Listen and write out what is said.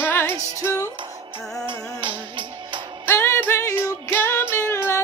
Price too high. Baby, you got me like.